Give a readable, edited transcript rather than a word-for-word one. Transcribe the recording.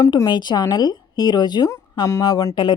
Welcome to my channel. ఈరోజు అమ్మ వంటల.